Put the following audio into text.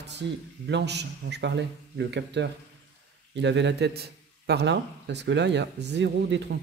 Partie blanche dont je parlais, le capteur, il avait la tête par là, parce que là, il y a zéro détrompage.